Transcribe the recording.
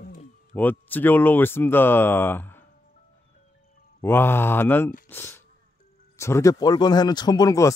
멋지게 올라오고 있습니다. 와, 난 저렇게 뻘건 해는 처음 보는 것 같습니다.